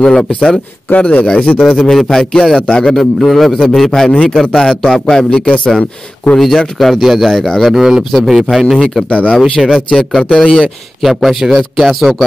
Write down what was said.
Nodal officer कर देगा। इसी तरह से वेरीफाई किया जाता है। अगर nodal officer verify नहीं करता है तो आपका एप्लीकेशन को रिजेक्ट कर दिया जाएगा। अगर nodal officer verify नहीं करता है तो आप स्टेटस चेक करते रहिए कि आपका स्टेटस क्या शो कर।